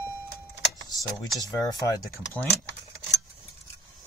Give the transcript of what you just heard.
So we just verified the complaint.